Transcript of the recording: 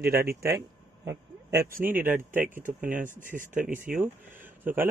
Dia dah detect apps ni, dia dah detect kita punya sistem ECU. So kalau